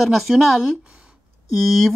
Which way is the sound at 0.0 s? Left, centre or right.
Centre.